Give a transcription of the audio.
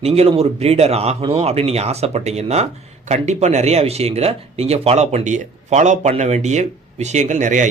நீங்களும் ஒரு ப்ரீடர் ஆகணும் அப்படின்னு நீங்கள் ஆசைப்பட்டீங்கன்னா கண்டிப்பாக நிறையா விஷயங்களை நீங்கள் ஃபாலோ பண்ண வேண்டிய விஷயங்கள் நிறையா.